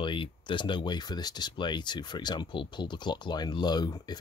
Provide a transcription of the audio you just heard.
There's no way for this display to, for example, pull the clock line low if